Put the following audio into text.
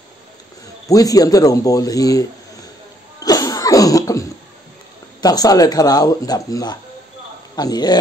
Puithiamte rawngbawlna hi taksa leh thlarau damna a ni e.